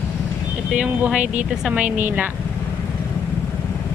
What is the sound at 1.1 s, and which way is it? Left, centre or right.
Speech, centre.